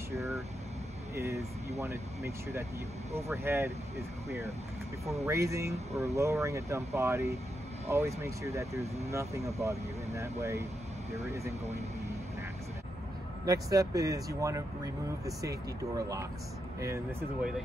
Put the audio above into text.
Sure is you want to make sure that the overhead is clear. Before raising or lowering a dump body, always make sure that there's nothing above you, and that way there isn't going to be an accident. Next step is you want to remove the safety door locks, and this is the way that